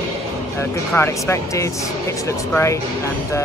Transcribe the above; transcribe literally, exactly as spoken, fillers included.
Uh, good crowd expected, pitch looks great, and uh,